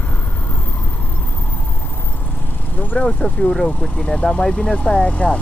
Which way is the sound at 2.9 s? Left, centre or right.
Left.